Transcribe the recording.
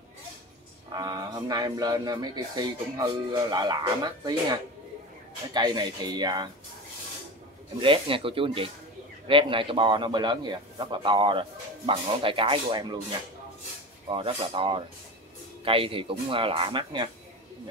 Hôm nay em lên mấy cây si cũng hơi lạ lạ mắt tí nha. Cái cây này thì em rép nha cô chú anh chị. Rép này cái bo nó hơi lớn vậy, rất là to rồi, bằng ngón tay cái của em luôn nha. Bo rất là to rồi. Cây thì cũng lạ mắt nha.